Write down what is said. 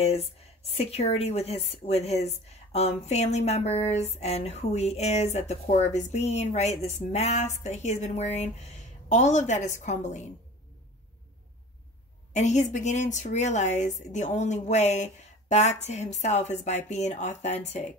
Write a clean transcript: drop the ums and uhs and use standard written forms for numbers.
His security with his family members and who he is at the core of his being, right? This mask that he has been wearing, all of that is crumbling. And he's beginning to realize the only way back to himself is by being authentic.